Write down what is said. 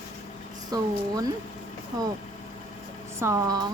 0 6 2